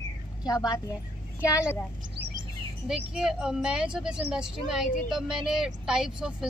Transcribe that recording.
क्या बात है, क्या लगा? देखिए, मैं जब इस इंडस्ट्री में आई थी तब मैंने टाइप्स ऑफ।